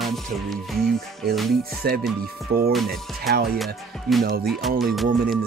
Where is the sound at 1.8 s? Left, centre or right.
Right.